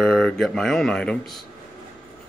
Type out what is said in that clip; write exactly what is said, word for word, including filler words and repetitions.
Get my own items.